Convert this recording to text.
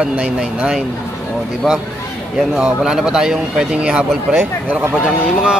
999. O, di ba? Yan, oh, wala na ba tayong pwedeng ihabol, pre? Meron ka ba dyan yung mga